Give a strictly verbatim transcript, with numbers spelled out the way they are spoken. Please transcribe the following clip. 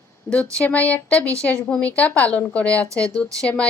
দুধ সেমাই একটা বিশেষ ভূমিকা পালন করে আছে। দুধ সেমাই।